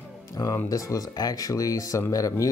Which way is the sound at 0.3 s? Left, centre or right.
Left.